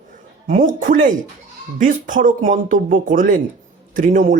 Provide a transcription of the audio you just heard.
মুখ খুলেই বিস্ফোরক মন্তব্য করলেন তৃণমূল।